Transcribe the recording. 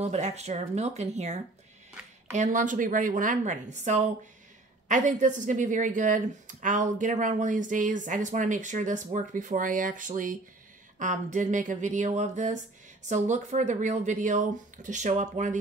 Little bit extra milk in here, and lunch will be ready when I'm ready. So I think this is going to be very good. I'll get around one of these days. I just want to make sure this worked before I actually did make a video of this. So look for the real video to show up one of these.